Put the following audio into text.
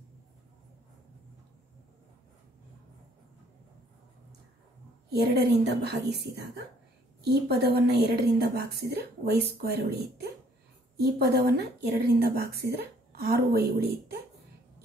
ಎರಡರಿಂದ ಭಾಗಿಸಿದಾಗ ಈ ಪದವನ್ನು ಎರಡರಿಂದ ಭಾಗಿಸಿದರೆ ವೈ ಸ್ಕ್ವೇರ್ ಉಳಿಯುತ್ತೆ, ಈ ಪದವನ್ನು ಎರಡರಿಂದ ಭಾಗಿಸಿದರೆ 6y ಉಳಿಯುತ್ತೆ.